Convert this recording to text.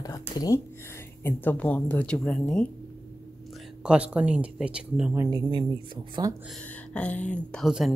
రాత్రి ఎంత బాగుందో చూడండి. కాస్కో నుంచి తెచ్చుకున్నామండి మేము ఈ సోఫా. అండ్ 1000.